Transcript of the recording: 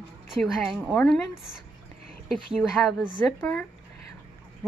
To hang ornaments. If you have a zipper,